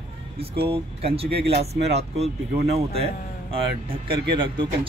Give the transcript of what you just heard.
इसको कंच के गिलास में रात को भिगोना होता है, ढक करके रख दो कंच।